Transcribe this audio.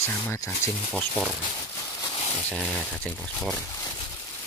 Sama cacing fosfor. Biasa cacing fosfor.